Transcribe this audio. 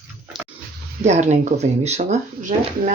Я гарненько вимішала вже.